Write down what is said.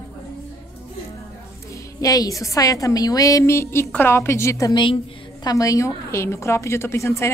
E é isso, saia tamanho M e cropped também tamanho M. O cropped eu tô pensando em sair.